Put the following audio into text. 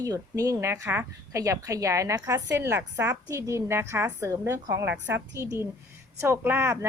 หยุดนิ่งนะคะ ขยับขยายนะคะ เส้นหลักทรัพย์ที่ดินนะคะ เสริมเรื่องของหลักทรัพย์ที่ดินโชคลาภนะ